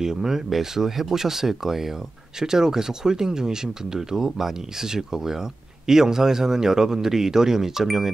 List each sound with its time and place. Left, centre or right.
0.0 s speech: centre